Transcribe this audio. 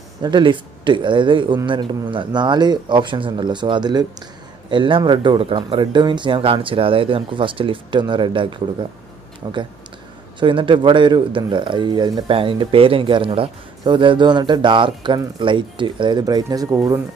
എന്നിട്ട് ലിഫ്റ്റ്, അതായത് 1 2 3 4 ഓപ്ഷൻസ് ഉണ്ടല്ലോ. സോ അതിൽ എല്ലാം റെഡ് കൊടുക്കണം. റെഡ് മീൻസ് ഞാൻ കാണിച്ചു തരാം. അതായത് നമുക്ക് ഫസ്റ്റ് ലിഫ്റ്റ് ഒന്ന് റെഡ് ആക്കി കൊടുക്കുക. ഓക്കെ, സോ എന്നിട്ട് ഇവിടെ ഒരു ഇതുണ്ട്, അതിന്റെ പേര് എനിക്ക് അറിഞ്ഞൂടാ. സോ ഇത് വന്നിട്ട് dark and light, അതായത് ബ്രൈറ്റ്നെസ് കൂടും.